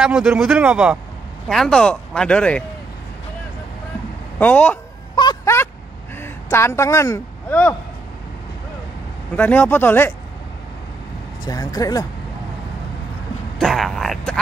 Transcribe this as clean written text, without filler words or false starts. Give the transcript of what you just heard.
Mundur-mundur ngapa? Ngantuk mandore. Oh. Cantengan. Ayo. Enteni apa to, Lek? Jangkrik lho.